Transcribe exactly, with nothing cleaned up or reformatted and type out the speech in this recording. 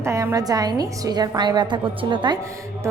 তাই আমরা যাইনি। সৃজার পায়ে ব্যথা করছিল তাই। তো।